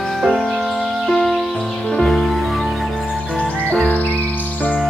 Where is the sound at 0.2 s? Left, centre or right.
Centre.